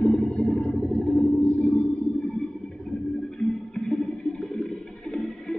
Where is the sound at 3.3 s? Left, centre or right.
Centre.